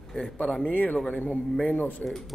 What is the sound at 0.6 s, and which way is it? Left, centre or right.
A man's voice, left.